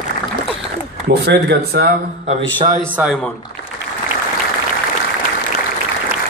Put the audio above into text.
מופת גדס"ר, אבישי סיימון.